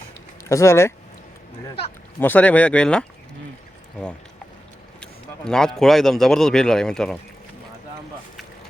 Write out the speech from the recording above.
कसं झालंय? मसाले भैया भेल ना? हां, नाद खोळा, एकदम जबरदस्त भेल झाला आहे मित्रांनो. माझा आंबा.